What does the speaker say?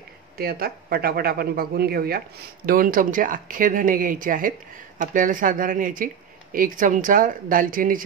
ते आता पटापट आपण बघून घेऊया. 2 चमचे अख्खे धने घ्यायचे आहेत आपल्याला. साधारण याची 1 चमचा दालचिनीची.